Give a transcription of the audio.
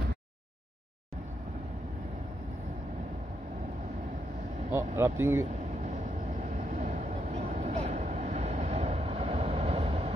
あ、ラッピング。